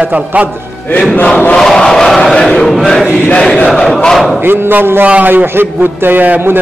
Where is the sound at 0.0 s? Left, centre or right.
Right.